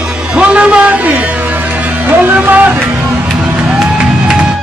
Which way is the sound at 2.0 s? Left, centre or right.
Right.